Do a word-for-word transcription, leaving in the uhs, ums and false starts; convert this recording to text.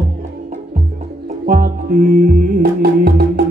Pati.